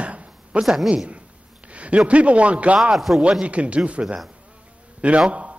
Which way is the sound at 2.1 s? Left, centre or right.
Right.